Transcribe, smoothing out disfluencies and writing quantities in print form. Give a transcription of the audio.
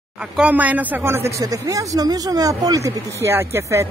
Ακόμα ένας αγώνας δεξιοτεχνίας, νομίζω με απόλυτη επιτυχία και φέτος.